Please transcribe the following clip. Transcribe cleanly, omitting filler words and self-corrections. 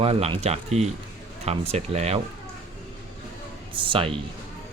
ว่าหลังจากที่ทำเสร็จแล้ว ใส่